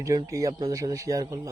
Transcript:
ভিডিওটি আপনাদের সাথে শেয়ার করলাম।